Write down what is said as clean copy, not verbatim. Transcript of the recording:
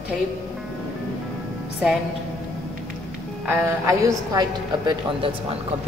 Tape, sand. I use quite a bit on this one compared.